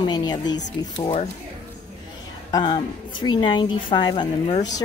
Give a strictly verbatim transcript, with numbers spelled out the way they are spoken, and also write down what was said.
Many of these before. Um, three ninety-five on the Mercer.